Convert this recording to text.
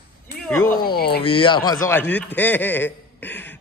Yo, biar masuk aja teh.